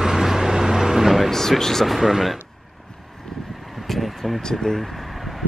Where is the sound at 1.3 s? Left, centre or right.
Centre.